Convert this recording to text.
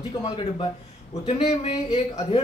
ही कमाल का डिब्बा है। उतने में एक अधेड़।